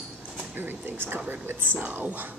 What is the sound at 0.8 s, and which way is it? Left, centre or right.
Speech, right.